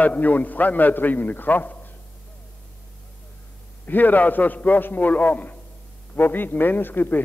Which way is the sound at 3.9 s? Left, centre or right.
Left.